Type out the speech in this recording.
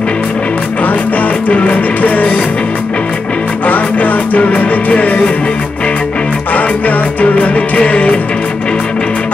I'm not the renegade. I'm not the renegade. I'm not the renegade.